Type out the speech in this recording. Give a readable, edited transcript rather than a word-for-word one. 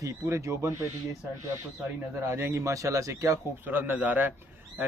थी, पूरे जोबन पे थी। ये साइड पे आपको सारी नज़र आ जाएंगी। माशाल्लाह से क्या खूबसूरत नज़ारा है।